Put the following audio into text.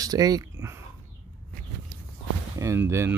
Steak. And then